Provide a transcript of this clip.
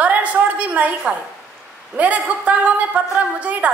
Current shot भी मैं ही खाई, मेरे गुप्तांगों में पत्थर मुझे ही डाल।